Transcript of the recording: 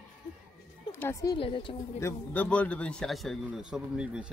Así les echan un poquito. Di boli di binshɛɣu shɛli yuli so bi mi binshɛɣu.